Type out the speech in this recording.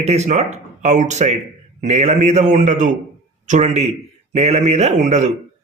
It is not outside. నేల మీద ఉండదు. చూడండి, నేల మీద ఉండదు.